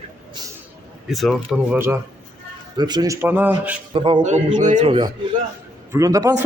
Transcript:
I co pan uważa? Lepsze niż pana? Dawało komuś zdrowia. Wygląda pan